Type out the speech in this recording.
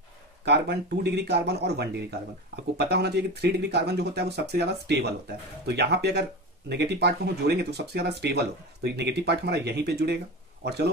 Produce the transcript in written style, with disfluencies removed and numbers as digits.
Carbon, 2 degree carbon और 1 degree carbon. आपको पता होना चाहिए कि 3 डिग्री कार्बन जो होता है वो सबसे ज्यादा स्टेबल होता है। तो यहाँ पे अगर नेगेटिव पार्ट को हम जोड़ेंगे तो सबसे ज्यादा स्टेबल हो, तो नेगेटिव पार्ट हमारा यहीं पे जुड़ेगा। और चलो।